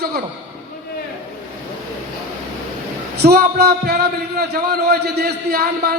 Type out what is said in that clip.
કરો. શું આપણા પેરામિલિટરીના જવાનો હોય, જે દેશની આન બાન.